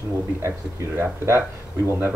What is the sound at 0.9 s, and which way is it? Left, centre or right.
Speech, right.